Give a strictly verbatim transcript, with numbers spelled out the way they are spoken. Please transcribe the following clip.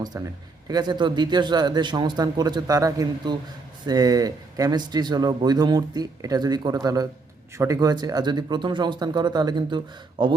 সংস্থানের, ঠিক আছে? তো দ্বিতীয় যাদের সংস্থান করেছে তারা কিন্তু সে কেমিস্ট্রিস হলো বৈধ মূর্তি, এটা যদি করো তাহলে সঠিক হয়েছে। আর যদি প্রথম সংস্থান করো তাহলে কিন্তু অবৈধ।